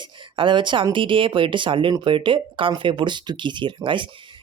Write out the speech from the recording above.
அதை வச்சு அமுத்திட்டே போயிட்டு சல்லுன்னு போயிட்டு காம்ஃபே பிடிச்சி தூக்கி வீசிடுறேன் கைஸ்.